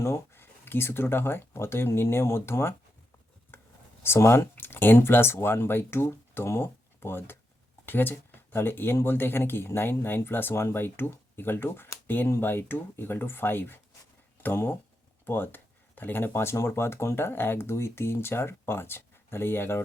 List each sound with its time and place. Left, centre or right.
0.0 s speech: left
4.0 s speech: left